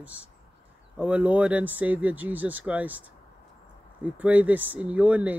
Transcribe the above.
Our Lord and Savior Jesus Christ. We pray this in your name.